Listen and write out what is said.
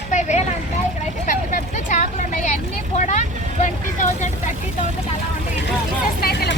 30,000 అంట. ఇక్కడైతే పెద్ద పెద్ద చేపలు ఉన్నాయి. అన్నీ కూడా 20,000, 30,000 అలా ఉన్నాయండి. పీసెస్ అయితే ఇలా.